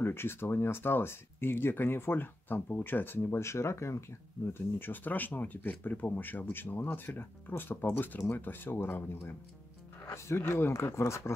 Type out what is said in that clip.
Чистого не осталось. И где канифоль, там получаются небольшие раковинки. Но это ничего страшного. Теперь при помощи обычного надфиля просто по-быстрому это все выравниваем. Все делаем как в